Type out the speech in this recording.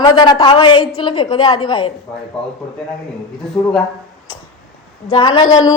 मग जरा थांबा, या इच्छुला फेकू द्या आधी बाहेर. बाहेर पाऊस पडतोय ना की नाही? इथं सोडू का? जा ना गणू.